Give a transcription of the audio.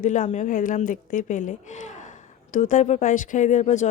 দিল, আমিও খাইয়ে দিলাম, দেখতেই পেলে। তো তারপর পায়েস খাইয়ে দেওয়ার পর জল।